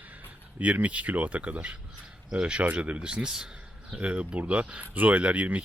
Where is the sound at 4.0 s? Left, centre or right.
Right.